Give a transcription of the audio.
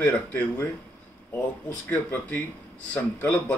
में रखते हुए और उसके प्रति संकल्प।